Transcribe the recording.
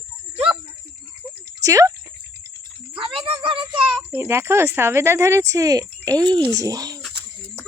চুপ। চুপ। দেখো সবেদা ধরেছে, এই যে।